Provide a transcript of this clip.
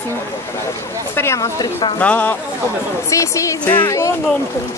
Speriamo altrettanto. No. Sì, Sì. Dai. No, no, no.